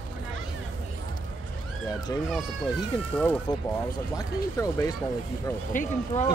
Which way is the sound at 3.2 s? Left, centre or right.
Centre.